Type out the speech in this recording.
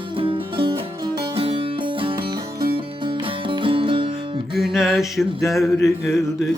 Güneşim devrildi.